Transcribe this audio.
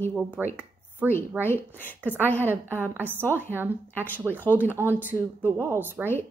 He will break free, right? Because I saw him actually holding on to the walls, right?